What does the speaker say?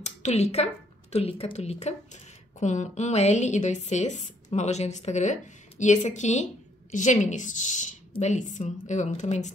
Tulica, Tulica, Tulica, com um L e dois Cs, uma lojinha do Instagram. E esse aqui, Geminist. Belíssimo. Eu amo também.